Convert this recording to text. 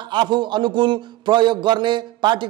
आफू अनुकूल प्रयोग गर्ने पार्टी।